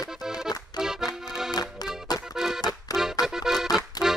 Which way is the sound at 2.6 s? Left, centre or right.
Left.